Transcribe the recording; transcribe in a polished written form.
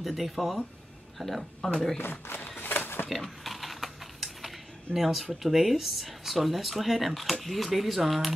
Did they fall? Hello. Oh no, they're here. Okay. Nails for today's. So let's go ahead and put these babies on.